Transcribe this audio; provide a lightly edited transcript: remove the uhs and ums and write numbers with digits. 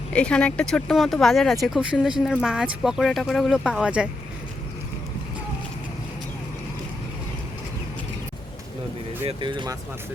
এখানে একটা ছোট্ট মতো বাজার আছে, খুব সুন্দর সুন্দর মাছ পকোড়া টকোড়াগুলো পাওয়া যায়। নদীর এই জায়গাতে ওই যে মাছ মারছে।